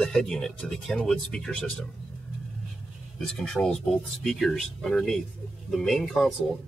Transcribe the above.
The head unit to the Kenwood speaker system. This controls both speakers underneath the main console.